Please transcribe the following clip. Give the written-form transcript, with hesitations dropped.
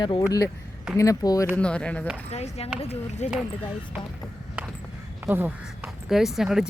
റോഡിൽ ഇങ്ങനെ പോവരുതെന്ന് പറയണത്. ഗൈസ്, ഞങ്ങളുടെ ജോർജിയയിലുണ്ട് ഗൈസ് പാർക്ക്. ഓഹോ ഗൈസ്, ഞങ്ങളുടെ.